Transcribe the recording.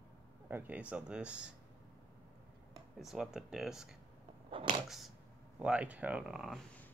Okay, so this is what the disc looks like. Hold on.